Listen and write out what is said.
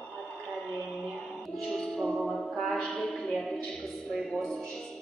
Откровение. Чувствовала каждой клеточкой своего существа.